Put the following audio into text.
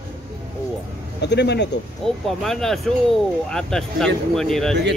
Owa. Antonaa i maana oto? Opama na so atas tanggongan iran.